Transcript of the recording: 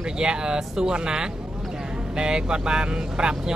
រយៈស៊ូហាណាដែលគាត់បានប្រាប់ខ្ញុំ។